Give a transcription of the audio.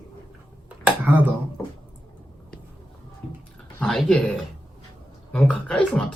하나 더. 아, 이게 너무 가까이서 맡.